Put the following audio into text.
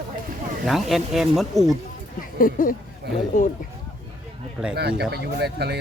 หนังเอ็นเอ็นเหมือนอูด เหมือนอูด แปลกดีครับ ไปอยู่ในทะเล